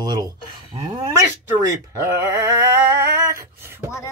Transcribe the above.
Little mystery pack. What?